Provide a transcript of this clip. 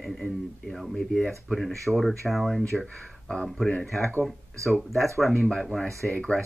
And maybe they have to put in a shoulder challenge or put in a tackle. So that's what I mean by when I say aggressive.